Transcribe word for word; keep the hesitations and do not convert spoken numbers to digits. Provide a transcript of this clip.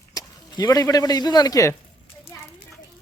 ഇവിടെ ഇവിടെ ഇവിടെ ഇത് നനയ്ക്കേ.